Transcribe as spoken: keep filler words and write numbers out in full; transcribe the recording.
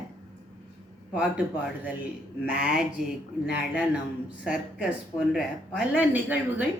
பாட்டு பாடுதல், மேஜிக், நடனம், சர்க்கஸ் போன்ற பல நிகழ்வுகள்.